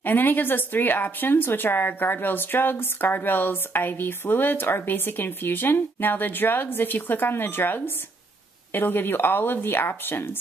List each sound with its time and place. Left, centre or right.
0.0 s speech: left